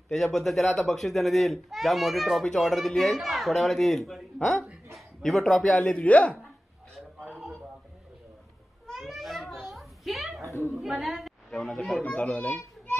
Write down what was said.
त्याच्याबद्दल त्याला आता बक्षीस देण्यात येईल. ज्या मोठी ट्रॉफीची ऑर्डर दिली आहे, थोड्या वेळात येईल. हा, ही बघ ट्रॉफी आली तुझी. हा? जेवणाचा कार्यक्रम चालू झालाय.